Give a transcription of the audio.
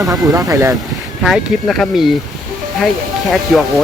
พักพูลวิลล่าไทยแลนด์ท้ายคลิปนะครับมี ให้แค่ QR code.